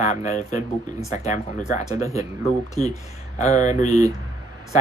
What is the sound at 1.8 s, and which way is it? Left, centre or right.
Speech, centre.